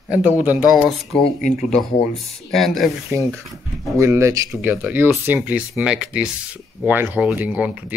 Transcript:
And the wooden dowels go into the holes and everything will latch together. You simply smack this while holding on to